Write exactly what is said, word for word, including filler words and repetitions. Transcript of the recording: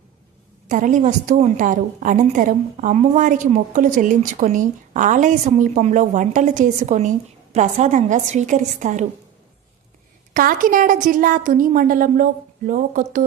తరలి వస్తూ ఉంటారు. అనంతరం అమ్మవారికి మొక్కులు చెల్లించుకొని ఆలయ సమీపంలో వంటలు చేసుకొని ప్రసాదంగా స్వీకరిస్తారు. కాకినాడ జిల్లా తుని మండలంలో లోవకొత్తూరు.